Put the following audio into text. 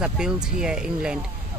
Are built here in England.